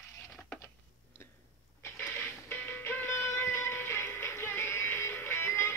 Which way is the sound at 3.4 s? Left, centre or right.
Left.